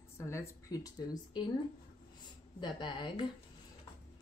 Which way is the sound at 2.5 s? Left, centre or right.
Centre.